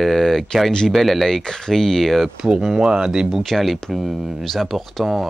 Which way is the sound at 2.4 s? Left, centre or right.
Right.